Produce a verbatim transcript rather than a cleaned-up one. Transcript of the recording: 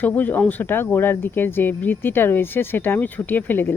সবুজ অংশটা, গোড়ার দিকের যে বৃত্তিটা রয়েছে সেটা আমি ছুটিয়ে ফেলে দিলাম।